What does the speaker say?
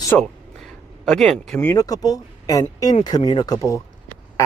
So, again, communicable and incommunicable.